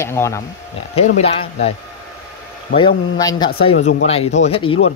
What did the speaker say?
Ngon lắm. Thế nó mới đã. Đây, mấy ông anh thợ xây mà dùng con này thì thôi hết ý luôn.